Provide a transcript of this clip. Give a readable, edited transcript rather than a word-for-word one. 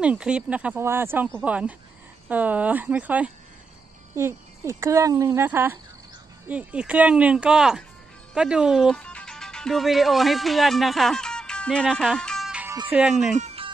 หนึ่งคลิปนะคะ เพราะว่าช่องครูพร ไม่ค่อย อีกเครื่องหนึ่งนะคะ อีกเครื่องหนึ่งก็ดูวิดีโอให้เพื่อนนะคะ เนี่ยนะคะ อีกเครื่องหนึ่ง